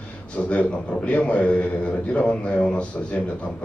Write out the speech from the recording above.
Создает нам проблемы, эродированные у нас земли там.